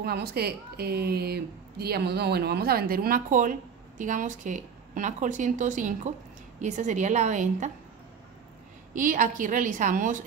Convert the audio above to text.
Supongamos que diríamos, no, bueno, vamos a vender una call, digamos que una call 105, y esta sería la venta. Y aquí realizamos